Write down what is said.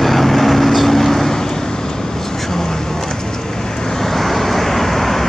It's China.